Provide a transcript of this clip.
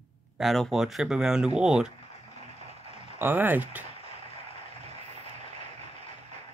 Battle for a trip around the world. Alright.